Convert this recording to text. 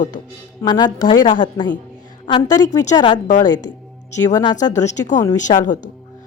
होतो. मनात भय राहत नाही. आंतरिक विचारात बळ येते. जीवनाचा दृष्टिकोन विशाल होतो.